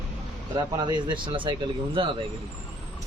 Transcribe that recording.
तर आपण आता एस दर्शनला सायकल घेऊन जाणार आहे घरी.